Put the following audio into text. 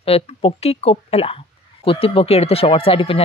പൊക്കി അല്ല കുത്തിപ്പൊക്കി എടുത്ത ഷോർട്സ് ആയിട്ട് ഇപ്പം ഞാൻ.